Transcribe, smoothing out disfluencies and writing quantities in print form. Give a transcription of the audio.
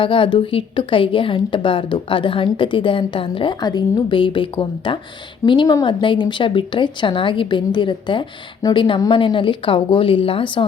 ಆಗ ಅದು ಹಿಟ್ಟು ಕೈಗೆ ಅಂಟಬಾರ್ದು. ಅದು ಅಂಟುತ್ತಿದೆ ಅಂತ ಅಂದರೆ ಅದು ಇನ್ನೂ ಬೇಯಬೇಕು ಅಂತ. ಮಿನಿಮಮ್ 15 ನಿಮಿಷ ಬಿಟ್ಟರೆ ಚೆನ್ನಾಗಿ ಬೆಂದಿರುತ್ತೆ. ನೋಡಿ, ನಮ್ಮ ಮನೆಯಲ್ಲಿ ಕವ್ಗೋಲಿಲ್ಲ. ಸೊ.